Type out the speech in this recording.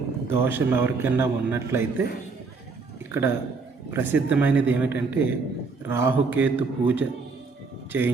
దోషం ఎవరికైనా ఉన్నట్లయితే ఇక్కడ ప్రసిద్ధమైనది ఏమిటంటే రాహుకేతు పూజ.